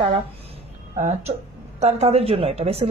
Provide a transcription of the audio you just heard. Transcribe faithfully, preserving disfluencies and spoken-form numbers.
তারা তারা তাদের জন্য এটা বেসিক্যালি।